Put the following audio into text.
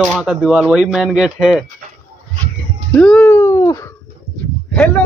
वहाँ का दीवार, वही मेन गेट है। हेलो।